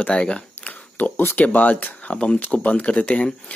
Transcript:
बताएगा। तो उसके बाद अब हम इसको बंद कर देते हैं।